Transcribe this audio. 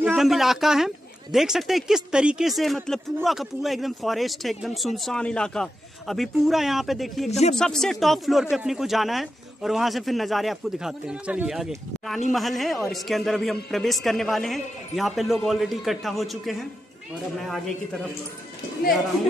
एकदम इलाका है, देख सकते हैं किस तरीके से मतलब पूरा का पूरा एकदम फॉरेस्ट है, एकदम सुनसान इलाका। अभी पूरा यहाँ पे देखिए एकदम सबसे टॉप फ्लोर पे अपने को जाना है और वहाँ से फिर नज़ारे आपको दिखाते हैं। चलिए आगे। रानी महल है और इसके अंदर अभी हम प्रवेश करने वाले हैं। यहाँ पे लोग ऑलरेडी इकट्ठा हो चुके हैं और अब मैं आगे की तरफ जा रहा हूँ।